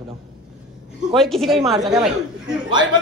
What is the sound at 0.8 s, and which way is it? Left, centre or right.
Speech, centre.